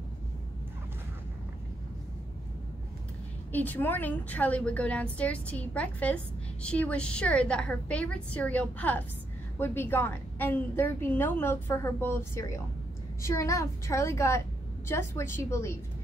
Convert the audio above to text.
Each morning, Charlie would go downstairs to eat breakfast. She was sure that her favorite cereal, Puffs, would be gone, and there would be no milk for her bowl of cereal. Sure enough, Charlie got just what she believed.